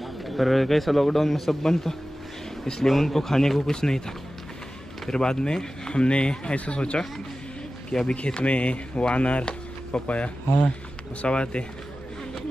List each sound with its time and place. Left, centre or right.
0.0 s a man's voice: centre
1.6 s speech: centre
2.9 s speech: centre
5.1 s speech: left
7.9 s speech: centre
8.4 s speech: left
9.4 s a sound: left
10.0 s speech: left